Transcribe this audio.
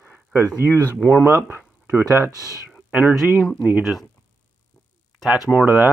Because use warm up to attach energy. You can just attach more to that.